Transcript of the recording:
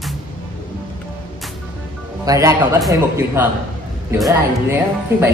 Ngoài ra còn có thêm một trường hợp nữa là nếu thiết bị.